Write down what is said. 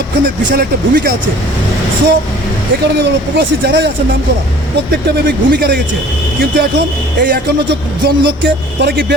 খানের বিশাল একটা ভূমিকা আছে। সো এ কারণে বলবো, প্রবাসী যারাই আছে নাম করা, প্রত্যেকটা ভেবে ভূমিকা রেখেছে। কিন্তু এখন এই 51 জন লোককে তারা কি?